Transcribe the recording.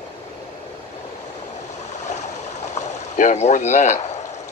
Yeah, more than that.